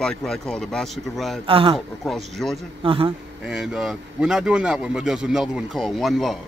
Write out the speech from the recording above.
Bike ride called the Bicycle Ride across Georgia. And we're not doing that one, but there's another one called One Love.